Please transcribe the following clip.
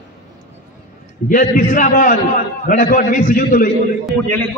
ये तीसरा बॉल नोडे खन मिस हुजुग तुलुई।